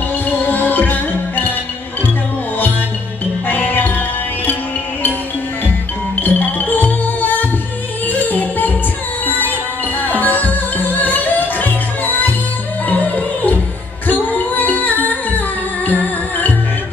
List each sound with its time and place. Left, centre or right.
0.5 s music: left
3.4 s music: left
6.2 s music: left